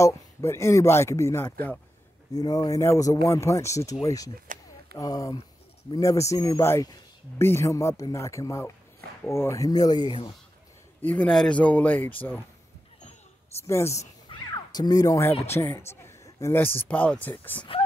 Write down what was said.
But anybody could be knocked out, you know, and that was a one-punch situation. We never seen anybody beat him up and knock him out or humiliate him, even at his old age. So Spence, to me, don't have a chance unless it's politics.